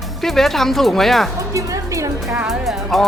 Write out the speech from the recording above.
พี่เบสทำถูกไหมอ่ะ จริงมันตีลังกาเลยเหรอ อ๋อ